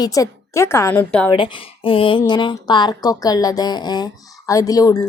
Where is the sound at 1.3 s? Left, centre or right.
Centre.